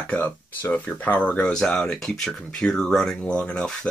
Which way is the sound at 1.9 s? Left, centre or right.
Centre.